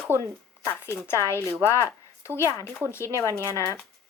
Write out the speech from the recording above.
คุณตัดสินใจหรือว่าทุกอย่างที่คุณคิดในวันนี้นะ